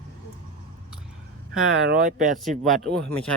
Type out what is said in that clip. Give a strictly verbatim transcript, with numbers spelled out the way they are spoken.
ห้าร้อยแปดสิบ วัตต์โอ้ยไม่ชัด.